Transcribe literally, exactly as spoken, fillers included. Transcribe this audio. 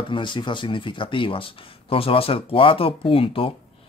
Tener cifras significativas. Entonces va a ser cuatro punto.